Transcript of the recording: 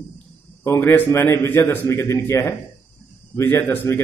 कांग्रेस मैंने विजयदशमी के दिन किया है। विजयदशमी के।